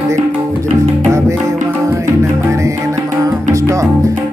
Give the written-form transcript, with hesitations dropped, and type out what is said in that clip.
पूज भवे वाणी नमने नमाम। स्टॉप।